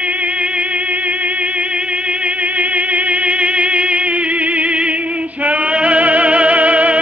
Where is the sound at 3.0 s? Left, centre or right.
Right.